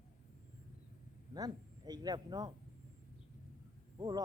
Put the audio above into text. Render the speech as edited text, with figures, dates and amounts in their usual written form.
นั่น อีกแล้วพี่น้อง โอ้